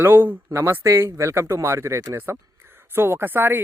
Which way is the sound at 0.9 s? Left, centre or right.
Right.